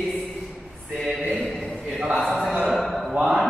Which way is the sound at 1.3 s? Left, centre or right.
Centre.